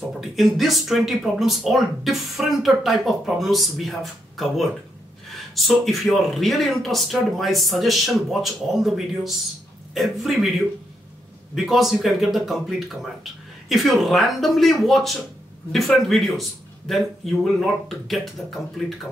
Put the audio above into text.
Property. In these 20 problems, all different type of problems we have covered. So if you are really interested, my suggestion, watch all the videos, every video, because you can get the complete command. If you randomly watch different videos, then you will not get the complete command.